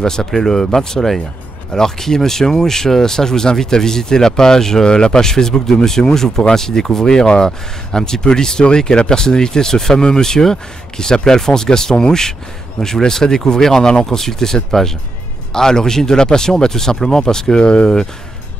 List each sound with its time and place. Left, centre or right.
0.0 s speech: centre
17.6 s speech: left